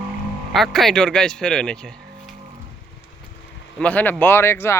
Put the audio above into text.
આખા ઢોર ગાઈસ ફેરવે નાખે. એમાં છે ને બર એક.